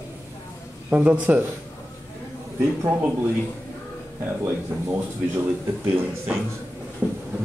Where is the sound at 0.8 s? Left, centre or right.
Centre.